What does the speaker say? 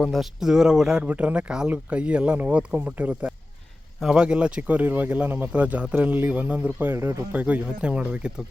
ಒಂದಷ್ಟು ದೂರ ಓಡಾಡ್ಬಿಟ್ರೆ ಕಾಲು ಕೈ ಎಲ್ಲ ನೋವು ಹತ್ಕೊಂಡ್ಬಿಟ್ಟಿರುತ್ತೆ. ಆವಾಗೆಲ್ಲ ಚಿಕ್ಕವ್ರು ಇರುವಾಗೆಲ್ಲ ನಮ್ಮ ಹತ್ರ ಜಾತ್ರೆಯಲ್ಲಿ ಒಂದೊಂದು ರೂಪಾಯಿ ಎರಡೆರಡು ರೂಪಾಯಿಗೂ ಯೋಚನೆ ಮಾಡಬೇಕಿತ್ತು.